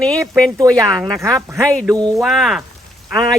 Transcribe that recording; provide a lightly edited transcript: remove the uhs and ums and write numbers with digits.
นี้เป็นตัวอย่างนะครับให้ดูว่าอา